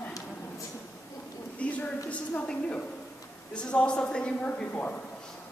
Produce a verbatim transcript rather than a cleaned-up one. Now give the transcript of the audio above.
These are, this is nothing new. This is all stuff that you've heard before.